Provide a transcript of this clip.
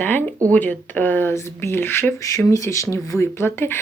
День уряд збільшив щомісячні виплати.